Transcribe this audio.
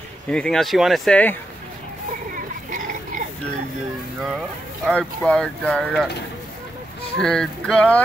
Anything else you want to say?